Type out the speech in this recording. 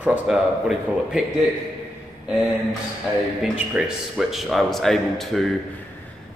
What do you call it, pec deck, and a bench press, which I was able to